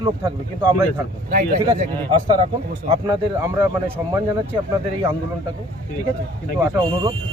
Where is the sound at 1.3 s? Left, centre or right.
Right.